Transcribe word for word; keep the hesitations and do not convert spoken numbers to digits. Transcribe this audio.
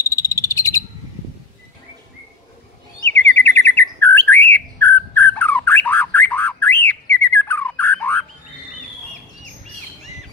(no speech)